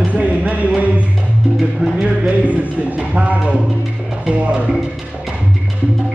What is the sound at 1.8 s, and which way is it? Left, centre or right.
Music, centre.